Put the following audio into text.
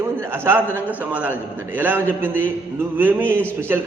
అసాధారణంగా సమాధానం చెప్పిందంట. ఎలా అని చెప్పింది? నువ్వేమీ స్పెషల్.